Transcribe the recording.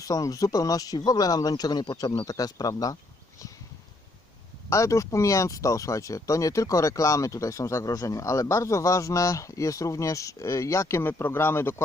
Są w zupełności w ogóle nam do niczego niepotrzebne, taka jest prawda. Ale to już pomijając to, słuchajcie, to nie tylko reklamy tutaj są zagrożeniem, ale bardzo ważne jest również, jakie my programy dokładnie.